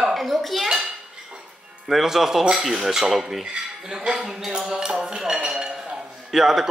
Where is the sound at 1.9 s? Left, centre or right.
Centre.